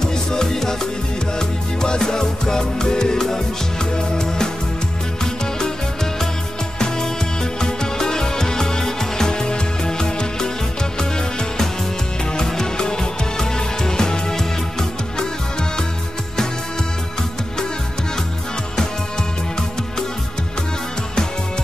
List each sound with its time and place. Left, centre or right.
0.0 s music: centre
5.2 s music: centre
7.6 s music: centre